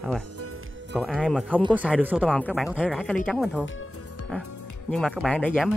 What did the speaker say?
Còn ai mà không có xài được xô tôm hùm, các bạn có thể rải kali trắng bình thường. Nhưng mà các bạn để giảm.